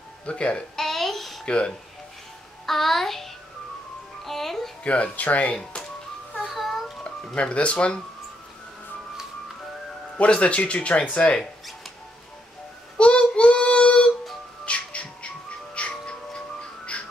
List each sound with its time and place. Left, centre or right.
0.2 s speech: left
0.8 s a sound: centre
1.4 s speech: centre
2.6 s a child's voice: centre
4.8 s speech: left
6.4 s a sound: centre
7.3 s speech: left
10.1 s speech: left
12.9 s child singing: left
14.6 s music: left